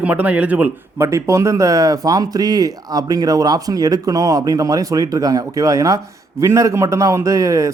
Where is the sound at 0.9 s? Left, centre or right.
Right.